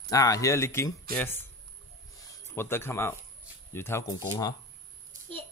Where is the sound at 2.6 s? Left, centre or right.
Centre.